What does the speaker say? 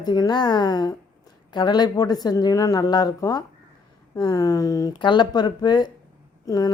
பார்த்திங்கன்னா கடலை போட்டு செஞ்சிங்கன்னா நல்லாயிருக்கும். கடலப்பருப்பு.